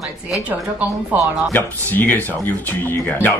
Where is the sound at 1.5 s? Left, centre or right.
Left.